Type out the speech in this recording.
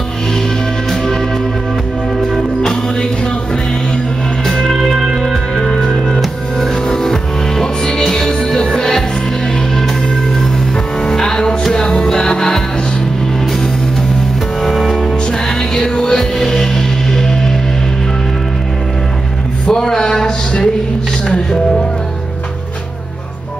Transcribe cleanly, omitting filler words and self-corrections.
The only companion won't see me using the fast lane. I don't travel by high speed. I'm trying to get away before I stay sane.